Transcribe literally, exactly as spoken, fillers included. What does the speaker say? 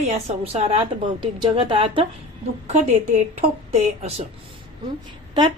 या संसारात, भौतिक जगतात दुःख देते, ठोकते असं. तत्.